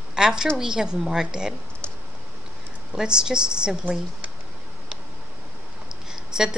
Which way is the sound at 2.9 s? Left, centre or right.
Centre.